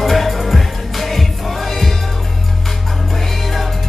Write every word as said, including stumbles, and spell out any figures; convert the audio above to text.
Forever and a day for you. I wait up.